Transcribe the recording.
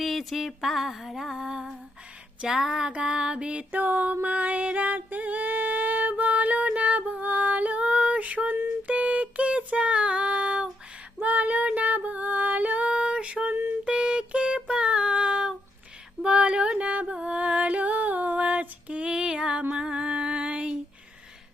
যে পাহারা জাগাবে তোমায় রাতে। বলো না বলো শুনতে কি চাও, বলো না বলো শুনতে কি পাও, বলো না বলো আজকে আমায়।